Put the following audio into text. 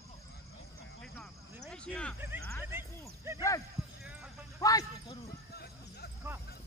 Vai!